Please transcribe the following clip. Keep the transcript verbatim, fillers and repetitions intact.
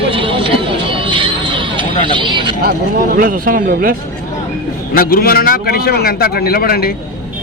నా గురుమన కనీసం ఇంకంతా అట్లా నిలబడండి.